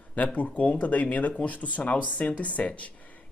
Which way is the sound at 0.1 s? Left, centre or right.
Left.